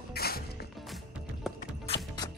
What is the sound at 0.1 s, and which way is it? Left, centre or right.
Music, left.